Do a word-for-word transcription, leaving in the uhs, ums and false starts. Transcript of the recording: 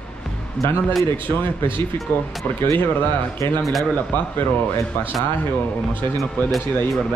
Danos la dirección específico, porque yo dije, ¿verdad?, que es la Milagro de la Paz, pero el pasaje, o, o no sé si nos puedes decir ahí, ¿verdad?